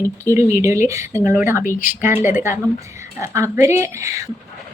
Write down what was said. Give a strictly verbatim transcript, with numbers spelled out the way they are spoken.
എനിക്കൊരു വീഡിയോയിൽ നിങ്ങളോട് അപേക്ഷിക്കാനുള്ളത്. കാരണം അവർ.